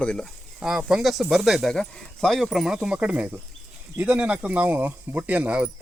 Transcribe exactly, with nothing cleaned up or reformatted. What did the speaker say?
ಬರೋದಿಲ್ಲ. ಆ ಫಂಗಸ್ ಬರದೇ ಇದ್ದಾಗ ಸಾಯುವ ಪ್ರಮಾಣ ತುಂಬ ಕಡಿಮೆ ಆಯಿತು. ಇದನ್ನೇನಾಗ್ತದೆ, ನಾವು ಬುಟ್ಟಿಯನ್ನು.